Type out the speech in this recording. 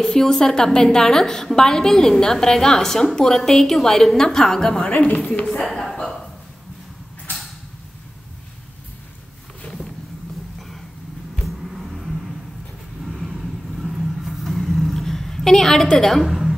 Diffuser cup എന്താണ്? ബൾബിൽ നിന്ന് പ്രകാശം പുറത്തേക്ക് വരുന്ന ഭാഗമാണ് ഡിഫ്യൂസർ കപ്പ്. ഇനി അടുത്തത്